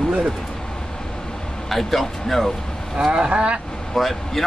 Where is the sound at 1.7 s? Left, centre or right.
Centre.